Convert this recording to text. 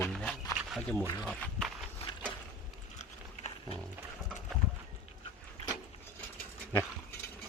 นนะเขาจะหมุนรอบ นะ